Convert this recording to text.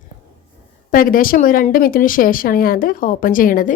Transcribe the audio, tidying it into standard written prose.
അപ്പോൾ ഏകദേശം ഒരു 2 മിനിറ്റിന് ശേഷമാണ് ഞാനത് ഓപ്പൺ ചെയ്യണത്.